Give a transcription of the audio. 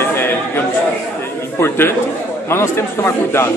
Digamos, importante, mas nós temos que tomar cuidado.